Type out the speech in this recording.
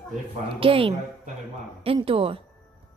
Game. Indoor.